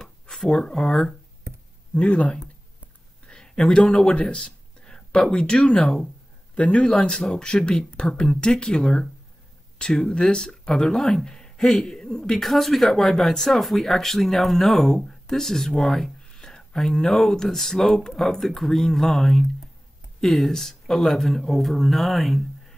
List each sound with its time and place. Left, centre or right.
0.0 s speech: centre
2.0 s speech: left
3.3 s speech: centre